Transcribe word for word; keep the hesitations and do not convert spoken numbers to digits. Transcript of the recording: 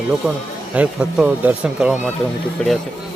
લોકો ભાઈ ભક્તો દર્શન કરવા માટે ઉમટી પડ્યા છે.